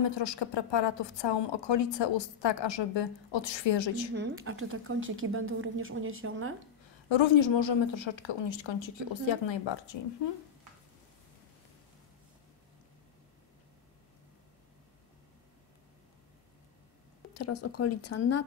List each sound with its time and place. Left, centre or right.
0.0 s a woman's voice: left
4.1 s a woman's voice: right
7.1 s a woman's voice: left
17.3 s speech: left